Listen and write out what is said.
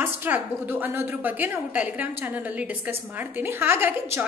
Master ಆಗಬಹುದು ಅನ್ನೋದ್ರ ಬಗ್ಗೆ ನಾವು ಟೆಲಿಗ್ರಾಮ್ ಚಾನಲ್ ಅಲ್ಲಿ ಡಿಸ್ಕಸ್ ಮಾಡ್ತೀನಿ. ಹಾಗಾಗಿ.